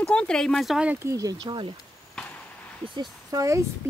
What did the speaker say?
Encontrei, mas olha aqui, gente, olha. Isso só é espinho.